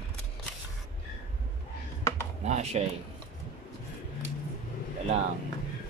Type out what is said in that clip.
Na siya dalang.